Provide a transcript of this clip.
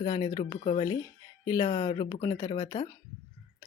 అనేది రుబ్బుకోవాలి. ఇలా రుబ్బుకున్న తర్వాత.